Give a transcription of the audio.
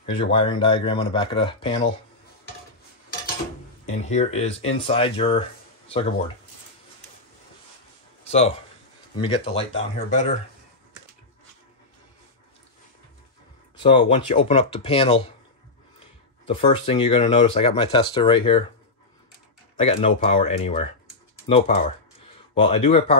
Here's your wiring diagram on the back of the panel. And here is inside your circuit board. So let me get the light down here better. So once you open up the panel, the first thing you're going to notice, I got my tester right here. I got no power anywhere. No power. Well, I do have power.